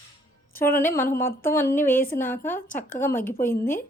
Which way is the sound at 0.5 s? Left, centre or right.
Left.